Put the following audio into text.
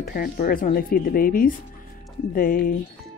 Parent birds, when they feed the babies, they